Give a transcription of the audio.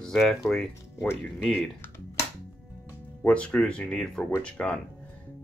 Exactly what you need, what screws you need for which gun.